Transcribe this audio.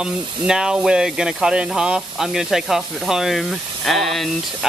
Now we're gonna cut it in half. I'm gonna take half of it home, and